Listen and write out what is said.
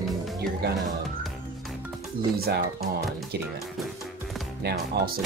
You're gonna lose out on getting that fruit. Now, also